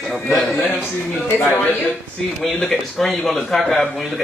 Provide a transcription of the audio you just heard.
Let him see me. It's on you? See, when you look at the screen, you're gonna look cockeyed. But when you look